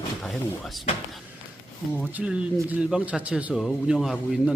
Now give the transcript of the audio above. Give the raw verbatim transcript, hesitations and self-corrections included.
다 해놓은 것 같습니다. 어, 찜질방 자체에서 운영하고 있는.